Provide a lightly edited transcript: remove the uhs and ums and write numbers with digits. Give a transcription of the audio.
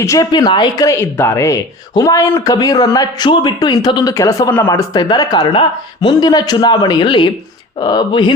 BJP ನಾಯಕರೇ ಇದ್ದಾರೆ. ಹುಮಾಯೂನ್ ಕಬೀರನ್ನ ಚೂ ಬಿಟ್ಟು ಇಂಥದ್ದೊಂದು ಕೆಲಸವನ್ನ ಮಾಡಿಸ್ತಾ ಇದ್ದಾರೆ. ಕಾರಣ, ಮುಂದಿನ ಚುನಾವಣೆಯಲ್ಲಿ.